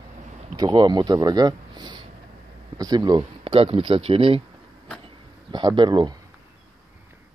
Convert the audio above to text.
בתוכו המוט הברגה, לשים לו פקק מצד שני, לחבר לו.